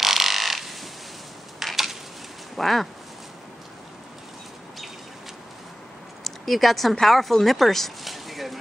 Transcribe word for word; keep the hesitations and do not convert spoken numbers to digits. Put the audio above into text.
Wow. You've got some powerful nippers. I think I might.